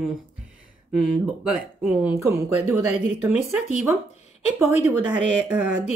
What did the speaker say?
Boh, vabbè, comunque devo dare diritto amministrativo e poi devo dare